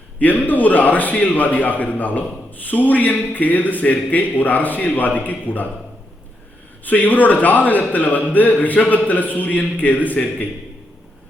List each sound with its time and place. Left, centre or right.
0.2 s a man's voice: left
6.8 s a man's voice: left